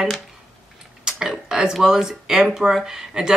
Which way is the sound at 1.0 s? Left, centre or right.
Centre.